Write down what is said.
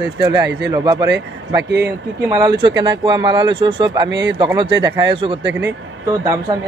তেতিয়াহ'লে আহি যাই ল'ব পাৰে। বাকী কি কি মালা লৈছোঁ, কেনেকুৱা মালা লৈছোঁ, চব আমি দোকানত যাই দেখাই আছোঁ গোটেইখিনি। তো দাম চাম।